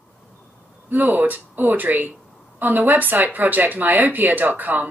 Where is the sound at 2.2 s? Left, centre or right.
Centre.